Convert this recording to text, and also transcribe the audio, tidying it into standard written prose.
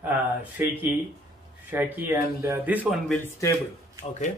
shaky, and this one will stable. Okay.